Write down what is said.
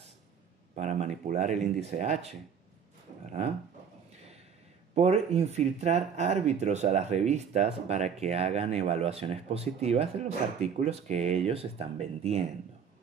Para manipular el índice H, ¿verdad? Por infiltrar árbitros a las revistas para que hagan evaluaciones positivas de los artículos que ellos están vendiendo.